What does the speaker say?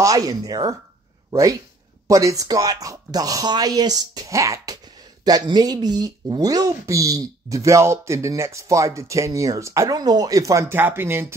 In there, right? But it's got the highest tech that maybe will be developed in the next 5 to 10 years. I don't know if I'm tapping into